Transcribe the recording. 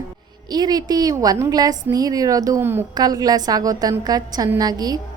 ಈ ರೀತಿ 1 ಗ್ಲಾಸ್ ನೀರಿರೋದು ಮುಕ್ಕಾಲು ಗ್ಲಾಸ್ ಆಗೋ ತನಕ ಚೆನ್ನಾಗಿ.